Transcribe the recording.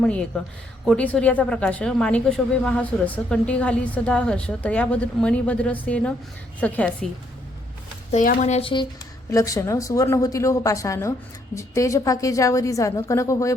मणी एक. कोटी सूर्याचा प्रकाश, माणिक शोभे महासुरस, कंठी घाली सदा हर्ष, तया मणिभद्रसेन सख्यासी. तया मण्याचे लक्षण, सुवर्ण होती लोह पाषाण, तेज फाके ज्यावरी जाण, कनक होय.